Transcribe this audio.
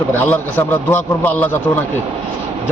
পারে। আল্লাহর কাছে আমরা দোয়া করবো, আল্লাহ যাতে ওনাকে।